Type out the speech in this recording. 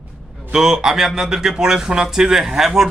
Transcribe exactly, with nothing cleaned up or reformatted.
তো আমি আপনাদেরকে পড়ে শোনাচ্ছি যে হ্যাভোর।